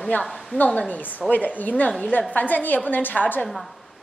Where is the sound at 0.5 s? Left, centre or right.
Left.